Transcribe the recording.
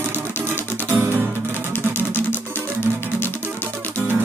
(no speech)